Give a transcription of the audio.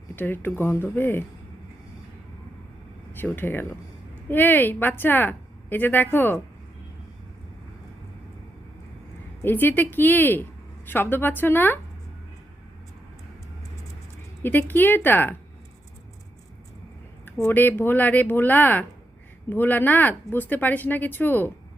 এটার একটু গন্ধ পেয়ে সে উঠে গেল। এই বাচ্চা, এই যে দেখো, এই যে এটা কি শব্দ পাচ্ছ না? এটা কি এটা? ওরে ভোলা রে ভোলা, ভোলানাথ, বুঝতে পারিস না কিছু?